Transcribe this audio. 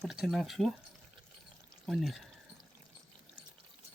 ઉપરથી નાખશું પનીર.